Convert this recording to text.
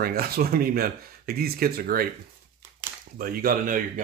That's what I mean, man. Like, these kits are great, but you got to know your